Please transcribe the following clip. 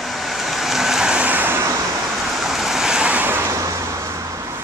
(no speech)